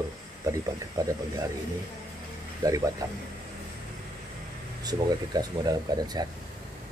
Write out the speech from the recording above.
Pada pagi hari ini dari Batam. Semoga kita semua dalam keadaan sehat.